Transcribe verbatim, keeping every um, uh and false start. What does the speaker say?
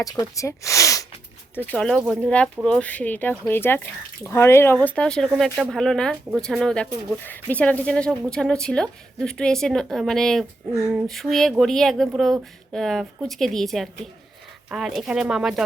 কাজ করছে। তো চলো বন্ধুরা, পুরো সিঁড়িটা হয়ে যাক। ঘরের অবস্থাও সেরকম একটা ভালো না, গোছানো দেখো বিছানা টিছানা সব গুছানো ছিল, দুষ্টু এসে মানে শুয়ে গড়িয়ে একদম পুরো কুচকে দিয়েছে আর কি। আর এখানে মামার।